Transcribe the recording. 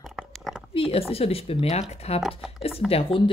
Wie ihr sicherlich bemerkt habt, ist in der Runde